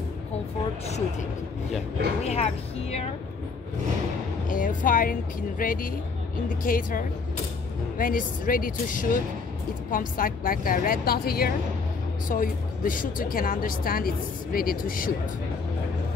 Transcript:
Comfort shooting. Yeah. We have here a firing pin ready indicator. When it's ready to shoot, it pumps like a red dot here, so the shooter can understand it's ready to shoot.